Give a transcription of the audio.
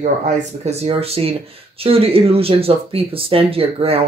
Your eyes, because you're seeing through the illusions of people. Stand your ground.